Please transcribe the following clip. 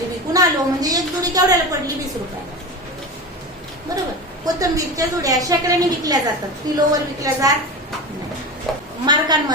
विकून आलो म्हणजे एक जुडी केवढ्याला पडली? 20 रुपयाला, बरोबर. कोथिंबीरच्या जुड्या शेकड्याने विकल्या जातात, किलोवर विकल्या जात नाही. मार्कांमध्ये.